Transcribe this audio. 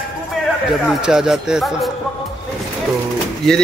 जब नीचे आ जाते हैं तो ये।